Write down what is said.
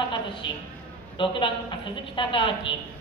和志、6番鈴木孝明。